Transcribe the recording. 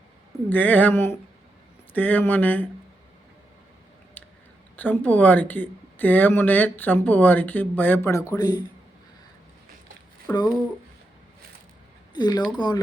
దేహమునే చంపువారికి భయపడకుడి. ఇప్పుడు ఈ లోకంలో.